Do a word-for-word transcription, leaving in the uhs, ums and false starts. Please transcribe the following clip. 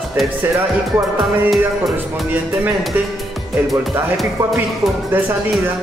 Tercera y cuarta medida correspondientemente el voltaje pico a pico de salida.